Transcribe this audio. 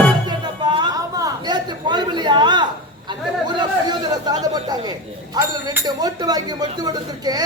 ஆமா. நேத்து போனோம் இல்லையா, அந்த ஊர்ல புளியோதரை சாதம் போட்டாங்க. அதுல 2 மூட்டை வாங்கி முடிச்சு கொடுத்துருக்கேன்.